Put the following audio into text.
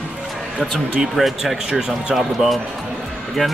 Got some deep red textures on the top of the bone. Again,